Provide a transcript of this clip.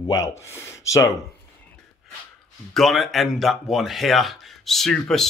Well. So, gonna end that one here. Super,